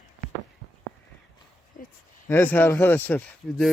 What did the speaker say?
Evet. Neyse arkadaşlar, video.